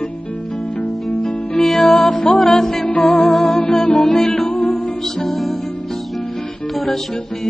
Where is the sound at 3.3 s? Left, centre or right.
Left.